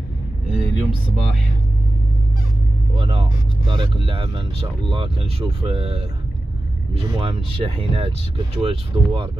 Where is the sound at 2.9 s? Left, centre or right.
Right.